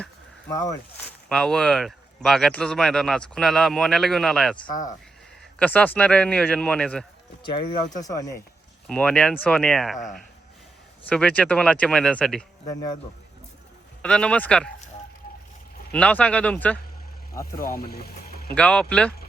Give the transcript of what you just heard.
मावळ. मावळ भागातलंच मैदान. आज कुणाला, मोन्याला घेऊन आलाय आज? हा. कसं असणार आहे नियोजन मोन्याचं? चाळीसगावचा सोने. मोन्या आणि सोन्या. हा. शुभेच्छा तुम्हाला आजच्या मैदानासाठी. धन्यवाद भाऊ. दादा नमस्कार, नाव सांगा तुमचं. आसरो आमले. गाव आपलं?